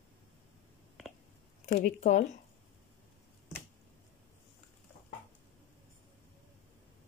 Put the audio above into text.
Fevicol.